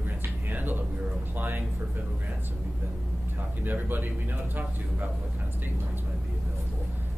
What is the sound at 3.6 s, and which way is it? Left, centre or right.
Speech, right.